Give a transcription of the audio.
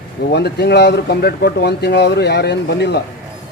ಒಂದು ತಿಂಗಳಾದರೂ ಕಂಪ್ಲೇಂಟ್ ಕೊಟ್ಟು ಒಂದು ತಿಂಗಳಾದರೂ ಯಾರೇನು ಬಂದಿಲ್ಲ.